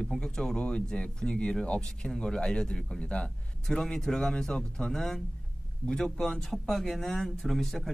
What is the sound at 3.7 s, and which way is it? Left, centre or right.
Speech, centre.